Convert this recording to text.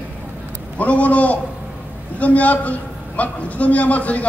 この後の富士宮祭りが。